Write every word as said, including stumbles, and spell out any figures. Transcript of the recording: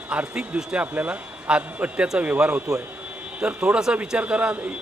आर्थिकदृष्ट्या आपल्याला आत्महत्याचा व्यवहार होतो आहे, तर थोडासा विचार करा.